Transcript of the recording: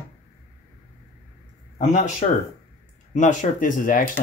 I'm not sure. I'm not sure if this is actually